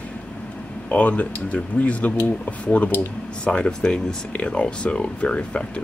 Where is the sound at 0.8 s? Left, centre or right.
Left.